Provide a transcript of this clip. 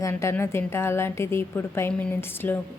గంటన తింటా. అలాంటిది ఇప్పుడు 5 మినిట్స్లో.